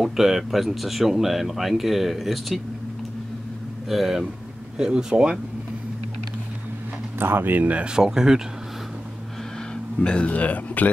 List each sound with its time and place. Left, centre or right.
0.0 s speech: centre
3.9 s speech: centre
4.7 s speech: centre
7.2 s speech: right
7.9 s speech: centre
9.9 s speech: left